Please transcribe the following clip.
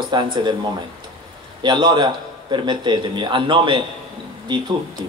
Circostanze del momento. E allora permettetemi, a nome di tutti,